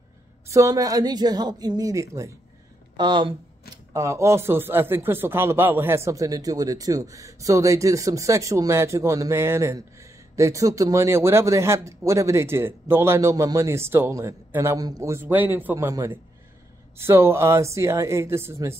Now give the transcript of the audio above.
So I need your help immediately. Also, I think Crystal Calabato had something to do with it too. So they did some sexual magic on the man, and they took the money or whatever they have, whatever they did. All I know, my money is stolen, and I was waiting for my money. So CIA, this is Miss.